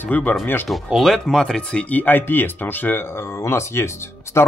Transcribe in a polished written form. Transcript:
Выбор между OLED-матрицей и IPS, потому что у нас есть